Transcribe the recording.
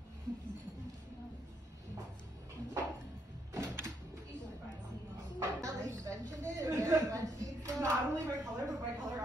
Not only by color, but by color.